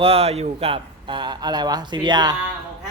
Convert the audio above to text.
ก็อยู่กับอะไรวะ CBR.